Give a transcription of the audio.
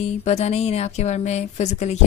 पता नहीं इन्हें आपके बारे में फिजिकली।